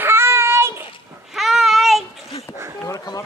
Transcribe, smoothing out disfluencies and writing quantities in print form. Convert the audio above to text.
Hike! Hike! You want to come up?